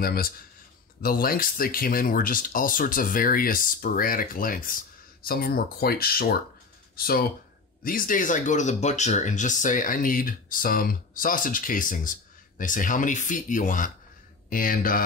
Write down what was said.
Them is the lengths they came in were just all sorts of various sporadic lengths. Some of them were quite short. So these days I go to the butcher and just say, I need some sausage casings. They say, how many feet do you want? And